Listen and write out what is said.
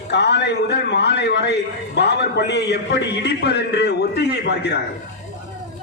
காலை முதல் மாலை வரை பாபர் பள்ளியை எப்படி இடிப்பதென்று ஒத்திகை பார்க்கிறார்கள்.